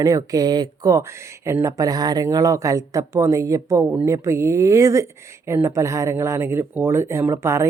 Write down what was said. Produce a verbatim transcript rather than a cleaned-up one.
കേക്കോ എണ്ണപ്പലഹാരങ്ങളോ കൽത്തപ്പോ നെയ്യപ്പോ ഉണ്ണിയപ്പോ ഏത് എണ്ണപ്പലഹാരങ്ങളാണെങ്കിലും ഓൾ നമ്മൾ പറയും.